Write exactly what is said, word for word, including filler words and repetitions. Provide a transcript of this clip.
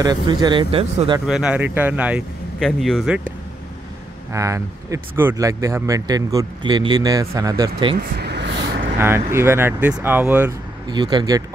Refrigerator so that when I return I can use it. And it's good, like they have maintained good cleanliness and other things. And even at this hour you can get.